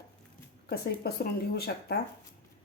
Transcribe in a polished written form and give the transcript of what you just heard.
कसंही पसरून घेऊ शकता.